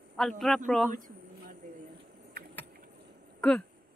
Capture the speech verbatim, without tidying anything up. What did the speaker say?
Ultra pro. मार देगा यार। क।